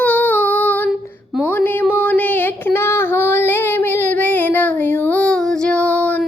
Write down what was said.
মনে মনে এক না হলে মিলবে না ওজন।